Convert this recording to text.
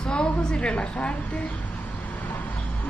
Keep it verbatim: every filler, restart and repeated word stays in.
Ojos y relajarte.